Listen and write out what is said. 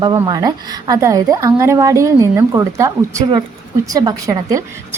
സംഭവമാണ്. അതായത് അംഗനവാടിയിൽ നിന്നും കൊടുത്ത ഉച്ചഭക്ഷണത്തിൽ.